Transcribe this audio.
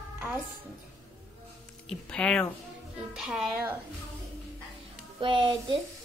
As Imperial. Imperial. Where did